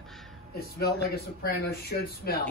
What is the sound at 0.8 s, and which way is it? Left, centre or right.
Speech, left.